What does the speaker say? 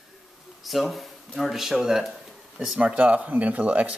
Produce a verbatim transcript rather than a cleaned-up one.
So, in order to show that this is marked off, I'm gonna put a little X.